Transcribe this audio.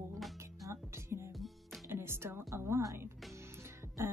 Like kidnapped, you know, and is still alive.